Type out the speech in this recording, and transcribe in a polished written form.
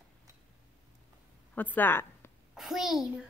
What's that? Queen.